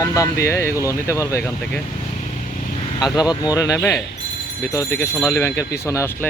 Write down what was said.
কম দাম দিয়ে এগুলো নিতে পারবে এখান থেকে। আগ্রাবাদ মোড়ে নেমে ভিতরের দিকে সোনালী ব্যাংকের পিছনে আসলে।